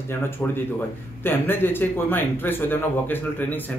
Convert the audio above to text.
જેમણે છોડી દીધું હોય, તો એમને જે છે કોઈમાં ઇન્ટરેસ્ટ હોય તો એમના વોકેશનલ ટ્રેનિંગ.